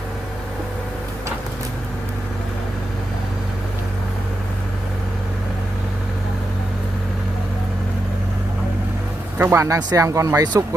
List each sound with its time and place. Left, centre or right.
9.4 s speech: right
9.9 s speech: right